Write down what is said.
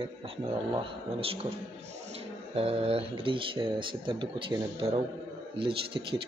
نحمد الله ونشكر። እንግዲህ ስትጠብቁት የነበረው ልጅ ትኬት።